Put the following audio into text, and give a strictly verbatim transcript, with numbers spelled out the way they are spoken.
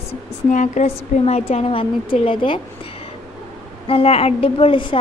Snack റെസിപ്പിയുമായിട്ടാണ് വന്നിട്ടുള്ളത്. നല്ല അടിപൊളി.